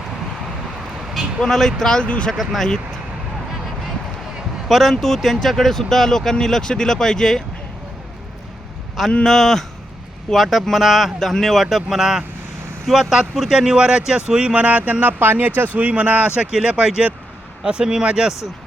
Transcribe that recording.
कोणालाही त्रास देऊ शकत नाहीत. परंतु त्यांच्याकडे सुद्धा लोकांनी लक्ष दिलं पाहिजे. अन्न वाटप म्हणा, धान्य वाटप म्हणा किंवा तात्पुरत्या निवाऱ्याच्या सोयी म्हणा, त्यांना पाण्याच्या सोयी म्हणा, अशा केल्या पाहिजेत, असं मी माझ्या.